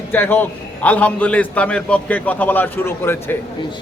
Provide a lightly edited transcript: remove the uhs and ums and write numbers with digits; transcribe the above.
যাই হোক, আলহামদুলিল্লাহ ইসলামের পক্ষে কথা বলা শুরু করেছে।